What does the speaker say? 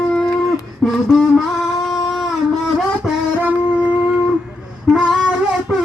ఇది మా నవతరం నాయకు.